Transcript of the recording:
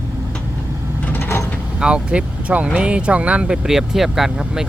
เอาคลิปช่องนี้ช่องนั้นไปเปรียบเทียบกันครับไม่